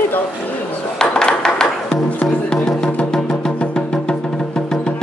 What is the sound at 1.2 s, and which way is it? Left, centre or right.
Music, centre.